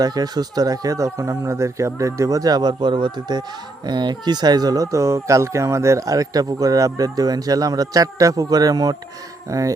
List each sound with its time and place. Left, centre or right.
0.0 s speech: right
9.5 s speech: right